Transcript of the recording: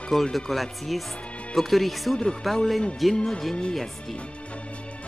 Kol dokola ciest, po ktorých súdruh Paulen dennodenne jazdí.